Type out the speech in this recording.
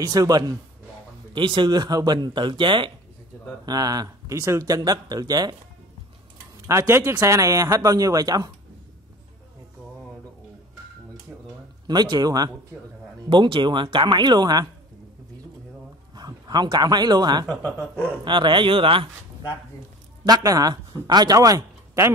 Kỹ sư Bình, kỹ sư Bình tự chế, kỹ sư chân đất tự chế. Chế chiếc xe này hết bao nhiêu vậy cháu? Có độ mấy triệu thôi. Mấy triệu hả? 4 triệu chẳng hạn đi. 4 triệu hả? Cả máy luôn hả? Thì ví dụ thế thôi. Không, cả máy luôn hả? Rẻ dữ ta. Đắt gì? Đắt đấy hả? Cháu ơi.